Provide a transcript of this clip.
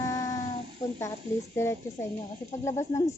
Punta at least diretso sa inyo. Kasi paglabas ng